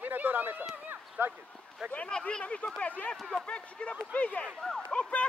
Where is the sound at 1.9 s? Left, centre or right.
Left.